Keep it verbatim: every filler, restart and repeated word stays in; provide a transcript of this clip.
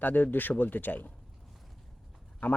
তাদের উদ্দেশ্য বলতে চাই। আমার।